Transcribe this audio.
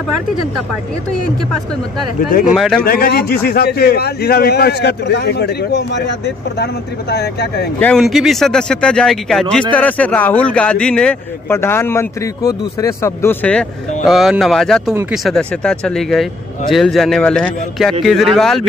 Bharatiya Janata party है, तो ये इनके पास कोई मुद्दा रहता नहीं। मैडम जी, जिस हिसाब से विपक्ष का को मर्यादित प्रधानमंत्री बताया है, क्या कहेंगे? क्या उनकी भी सदस्यता जाएगी क्या? जिस तरह से राहुल गांधी ने प्रधानमंत्री को दूसरे शब्दों से नवाजा तो उनकी सदस्यता चली गई, जेल जाने वाले हैं, क्या केजरीवाल?